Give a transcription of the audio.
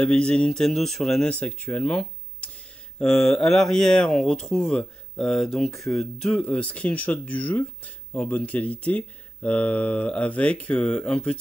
Labellisé Nintendo sur la NES actuellement. À l'arrière, on retrouve donc deux screenshots du jeu en bonne qualité, avec un petit